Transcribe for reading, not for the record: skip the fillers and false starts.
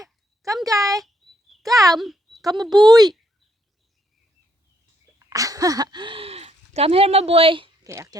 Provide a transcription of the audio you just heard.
Come, guy. Come. Come, my boy. Come here, my boy. Okay, akyat.